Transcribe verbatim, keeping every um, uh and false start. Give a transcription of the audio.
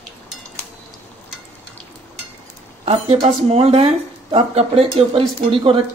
आपके पास मोल्ड है तो आप कपड़े के ऊपर इस पूड़ी को रख।